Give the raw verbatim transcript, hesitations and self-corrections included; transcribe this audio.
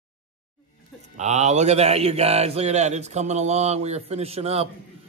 Ah, look at that, you guys. Look at that. It's coming along. We are finishing up.